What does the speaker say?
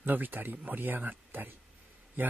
伸びたり盛り上がったり、柔